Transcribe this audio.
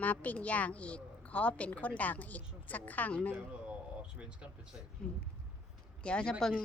มาปิ้งย่างอีก ขอเป็นคนดังอีกสักครั้งหนึ่ง Og svenskerne betalte. เดี๋ยวจะเบิ่ง